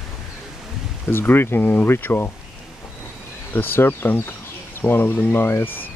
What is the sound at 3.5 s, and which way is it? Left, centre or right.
Speech, left.